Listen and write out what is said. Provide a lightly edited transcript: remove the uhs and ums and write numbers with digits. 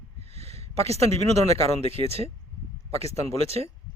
পাকিস্তান বিভিন্ন ধরনের কারণ দেখিয়েছে। পাকিস্তান বলেছে